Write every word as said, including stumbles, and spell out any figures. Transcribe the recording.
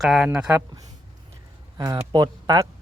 การนะครับ ปลดปลั๊ก